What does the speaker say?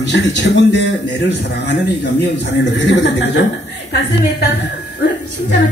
당신이 최고인데 내를 사랑하느니까 미운 사랑으로 변이거든요, 그죠? 가슴에 딱 심장을.